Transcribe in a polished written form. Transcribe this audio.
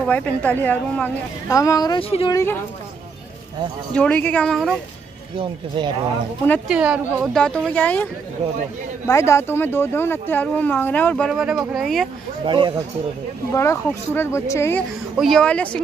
भाई 45,000 रुपये मांगे। आप मांग रहे हो इसकी जोड़ी के? जोड़ी के क्या मांग रहे हो? 29,000 रुपये। और दांतों में क्या है ये? दो। भाई दांतों में दो दो, 29,000 रुपये मांग रहे हैं। और बड़े बड़े बकरे हैं ये, बड़े खूबसूरत बच्चे हैं ये। और ये वाले।